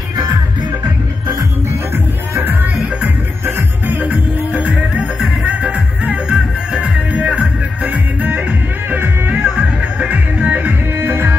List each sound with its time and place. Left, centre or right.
3.4 s music: right